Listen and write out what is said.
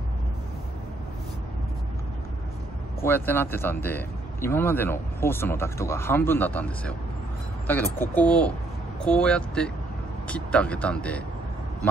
こうやってなってたんで、今までのホースのダクトが半分だったんですよ。だけどここをこうやって切ってあげたんで、